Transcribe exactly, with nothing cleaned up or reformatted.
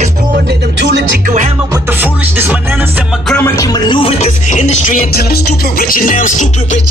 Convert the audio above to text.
Is born that I'm too legit, go hammer with the foolishness. My nana said my grandma can maneuver this industry until I'm stupid rich, and now I'm stupid rich.